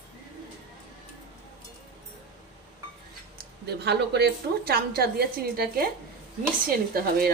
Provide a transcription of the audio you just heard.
দিয়ে ভালো করে একটু চামচা দিয়ে চিনিটাকে মিশিয়ে নিতে হবে।